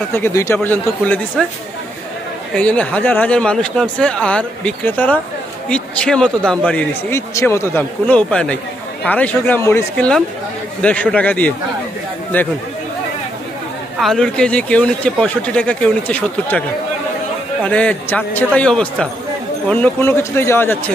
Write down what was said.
থেকে 2টা পর্যন্ত খুলে দিছে, এই জন্য হাজার হাজার মানুষ নামছে। আর বিক্রেতারা ইচ্ছে মতো দাম বাড়িয়ে দিছে, ইচ্ছে মতো দাম, কোনো উপায় নাই। 250 গ্রাম মরিচ কিনলাম 150 টাকা দিয়ে। দেখুন আলুর কেজি কেউ নিচ্ছে 65 টাকা, কেউ নিচ্ছে 70 টাকা, মানে যাচ্ছে তাই অবস্থা, অন্য কোনো কিছুতেই যাওয়া যাচ্ছে।